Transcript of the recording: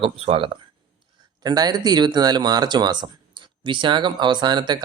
സ്വാഗതം. 2024 മാർച്ച് മാസം വിശാഖം അവസാനത്തെ.